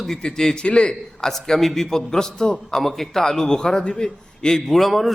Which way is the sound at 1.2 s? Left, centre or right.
Centre.